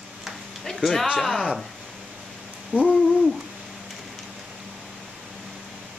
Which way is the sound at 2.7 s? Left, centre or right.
Right.